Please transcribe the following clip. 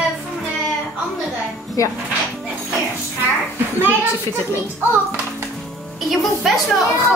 Van de andere. Ja. Hier, schaar. Maar dat vindt het niet op. Je moet best wel een